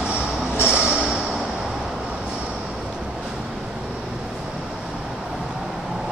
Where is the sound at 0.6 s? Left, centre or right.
Right.